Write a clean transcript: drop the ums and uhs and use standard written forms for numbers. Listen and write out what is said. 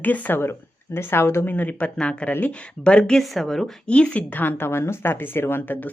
ಬರ್ಗೆಸ್ ಅವರು, ಅಂದರೆ 1924ರಲ್ಲಿ ಬರ್ಗೆಸ್ ಅವರು ಈ ಸಿದ್ಧಾಂತವನ್ನು ಸ್ಥಾಪಿಸಿರುವಂಥದ್ದು.